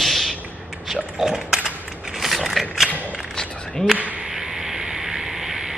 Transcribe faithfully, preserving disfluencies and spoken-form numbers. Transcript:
じゃあこのソケットをちょっとください。